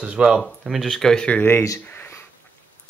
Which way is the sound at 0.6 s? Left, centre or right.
Centre.